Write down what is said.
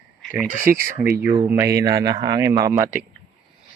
26, medyo mahina na hangin mga kamatik.